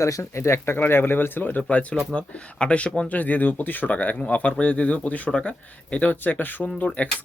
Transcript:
Collection, এটা একটা colour available ছিল। এটার প্রাইস ছিল আপনার 2850, দিয়ে দেবো 2500 টাকা, একদম অফার প্রাইসে দিয়ে দেবো 2500 টাকা। এটা হচ্ছে একটা সুন্দর।